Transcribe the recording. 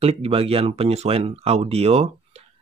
Klik di bagian penyesuaian audio.